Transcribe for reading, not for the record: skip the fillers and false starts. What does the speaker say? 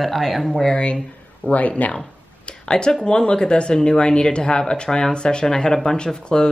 That I am wearing right now. I took one look at this and knew I needed to have a try-on session. I had a bunch of clothes.